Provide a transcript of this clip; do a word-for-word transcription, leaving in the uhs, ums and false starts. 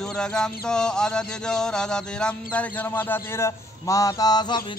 युरगन्तो अदतिजोरदतिरन्तरिक्षमदतिर्माता।